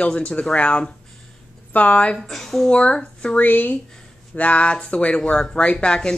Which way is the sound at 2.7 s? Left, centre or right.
Left.